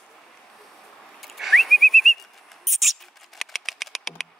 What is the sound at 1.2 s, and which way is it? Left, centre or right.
Whistling, centre.